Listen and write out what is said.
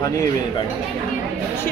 Honey or vinegar?